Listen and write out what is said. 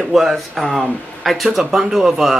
It was, I took a bundle of